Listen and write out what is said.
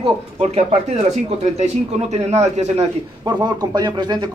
Porque a partir de las 5:35 no tiene nada que hacer aquí. Por favor, compañero presidente.